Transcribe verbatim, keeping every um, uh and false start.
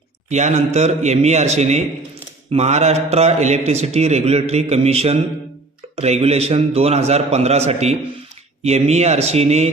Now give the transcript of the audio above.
यानंतर M E R सीने Maharashtra Electricity Regulatory Commission Regulation दोन हजार पंधरासाठी M E R सीने.